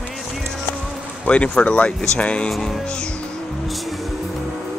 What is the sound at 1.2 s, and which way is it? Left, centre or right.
Speech, left.